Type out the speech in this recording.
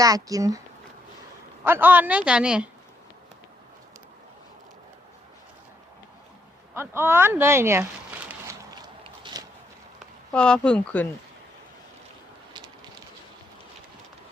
ล้ากิน อ่อนๆ เนี่ยจ้ะนี่ อ่อนๆ เลยเนี่ย เพราะว่าเพิ่งขึ้น